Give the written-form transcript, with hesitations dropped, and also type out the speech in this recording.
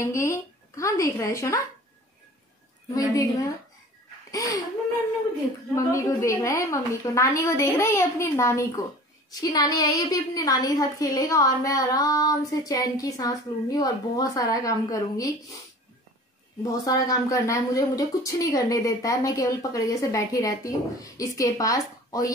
कहाँ देख रहा है सोना? वही देख रहा है, मम्मी को देख रहा है, मम्मी को, नानी को देख रहा है ये, अपनी नानी को। इसकी नानी आई भी अपनी नानी के साथ खेलेगा और मैं आराम से चैन की सांस लूंगी और बहुत सारा काम करूंगी। बहुत सारा काम करना है मुझे, मुझे कुछ नहीं करने देता है, मैं केवल पकड़े जैसे बैठी रहती हूँ इसके पास। और।